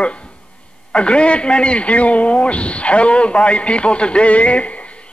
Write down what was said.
A great many views held by people today.